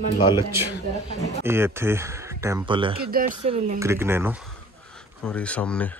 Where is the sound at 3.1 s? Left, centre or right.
Right.